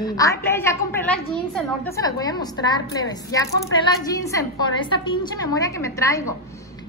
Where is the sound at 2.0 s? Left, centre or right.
Centre.